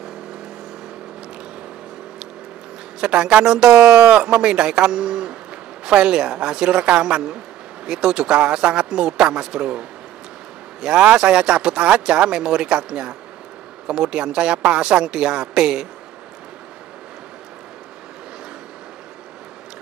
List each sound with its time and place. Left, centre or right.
3.0 s speech: centre